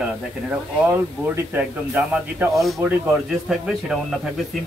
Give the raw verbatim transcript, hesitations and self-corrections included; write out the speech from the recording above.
দেখেন এটা অল বডিতে একদম জামা যেটা all body gorgeous থাকবে, সেটা ওড়না থাকবে।